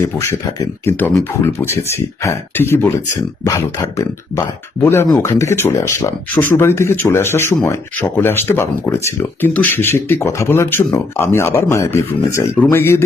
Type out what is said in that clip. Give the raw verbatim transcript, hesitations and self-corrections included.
বসে থাকেন, কিন্তু আমি ভুল বুঝেছি। হ্যাঁ, ঠিকই বলেছেন, ভালো থাকবেন, বাই বলে আমি ওখান থেকে চলে আসলাম। শ্বশুরবাড়ি থেকে চলে আসার সময় সকলে আসতে বারণ করেছিল, কিন্তু শেষে একটি কথা বলার জন্য আমি আবার মায়াবীর রুমে যাই। রুমে গিয়ে।